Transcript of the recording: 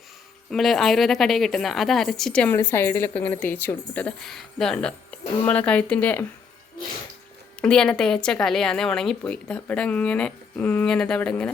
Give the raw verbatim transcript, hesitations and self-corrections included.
നമ്മൾ ആയുർവേദ കടയിൽ കിട്ടുന്ന അത് അരച്ചിട്ട് നമ്മൾ സൈഡിലൊക്കെ ഇങ്ങനെ തേച്ച് കൊടുക്കും കേട്ടോ. ഇതാണ്ട് നമ്മളെ കഴുത്തിന്റെ ഇത് ഞാൻ തേച്ച കലയാണേ, ഉണങ്ങിപ്പോയി. ഇതാ ഇവിടെ ഇങ്ങനെ ഇങ്ങനെ ഇതാ ഇവിടെ ഇങ്ങനെ.